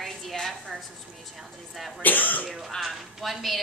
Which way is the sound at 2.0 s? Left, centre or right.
Left.